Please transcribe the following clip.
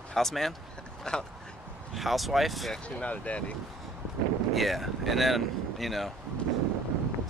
Houseman? Housewife? Yeah, actually not a daddy. Yeah, and then, you know,